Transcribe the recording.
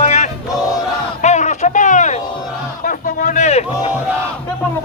পৌরসভায় ৫ নং ওয়ার্ডে বিপুল।